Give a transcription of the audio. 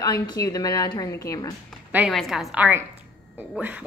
On cue the minute I turn the camera. But anyways, guys, all right.